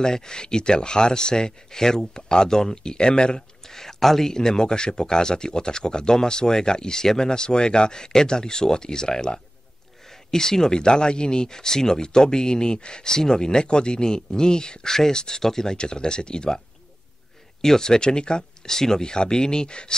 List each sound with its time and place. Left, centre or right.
0.0 s speech: left
3.6 s speech: centre
4.4 s speech: left
18.7 s speech: centre